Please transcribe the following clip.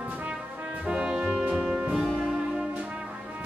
(no speech)